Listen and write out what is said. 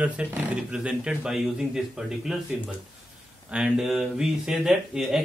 Set is represented by using this particular symbol, and we say that X.